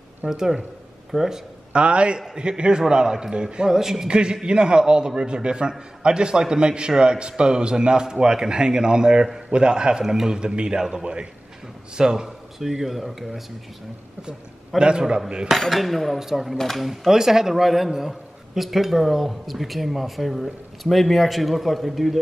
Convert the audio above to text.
Right there, correct? Here's what I like to do. Wow, that should because you know how all the ribs are different. I just like to make sure I expose enough where I can hang it on there without having to move the meat out of the way. So you go there. Okay, I see what you're saying. Okay. That's what I would do. I didn't know what I was talking about then. At least I had the right end though. This pit barrel has become my favorite. It's made me actually look like a dude that